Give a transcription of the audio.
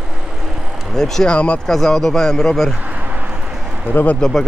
No i przyjechała matka, załadowałem rower do